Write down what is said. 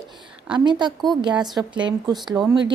ଆମେ ତାକୁ ଗ୍ୟାସ୍ର ଫ୍ଲେମ୍କୁ ସ୍ଲୋ ମିଡ଼ିୟମ୍।